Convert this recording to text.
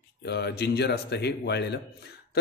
Ginger असतं हे वाळलेलं. तर.